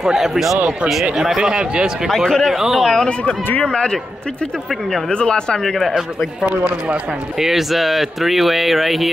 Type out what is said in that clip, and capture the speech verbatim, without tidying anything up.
Record every No, single person. And I You could have just recorded I could have. your own. No, I honestly couldn't. Do your magic. Take take the freaking camera. This is the last time you're gonna ever, like, probably one of the last times. Here's a three-way right here.